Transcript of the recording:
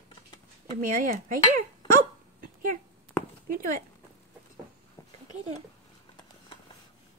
Amelia, right here. Oh, here. You do it. Go get it.